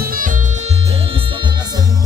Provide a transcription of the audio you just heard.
El gusto me.